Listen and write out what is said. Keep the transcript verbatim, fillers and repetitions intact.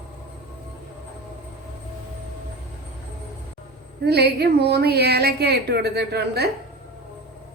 ഇതിലേക്ക് മൂന്ന് ഏലക്ക ഇട്ട് കൊടുത്തിട്ടുണ്ട്.